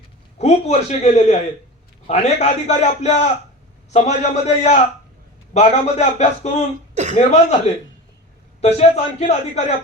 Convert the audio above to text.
खूप वर्षे गेलेली आहेत. अनेक अधिकारी आपल्या समाजामध्ये या भागामध्ये अभ्यास करून निर्माण झाले. तसेच आणखीन अधिकारी.